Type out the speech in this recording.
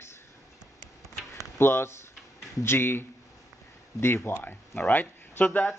plus g dy. All right? So that's